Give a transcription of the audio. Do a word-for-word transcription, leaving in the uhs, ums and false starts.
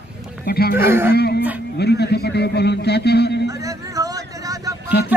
पठाण وري مٿي پٽيو پهلوان چاچڙ.